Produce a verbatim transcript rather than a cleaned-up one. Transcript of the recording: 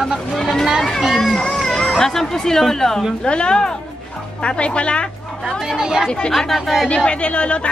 McDo lang natin. Nasaan po si Lolo? Lolo! Tatay pala? Tatay na yan. Ah, tatay. Hindi pwede Lolo.